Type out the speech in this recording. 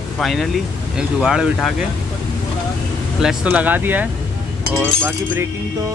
Finally एक जुगाड़ बिठा के क्लच तो लगा दिया है और बाकी ब्रेकिंग तो।